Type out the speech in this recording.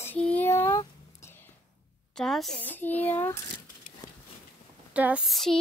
Hier, das hier, das hier.